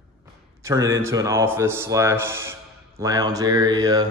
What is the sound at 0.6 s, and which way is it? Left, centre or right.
A man's voice, centre.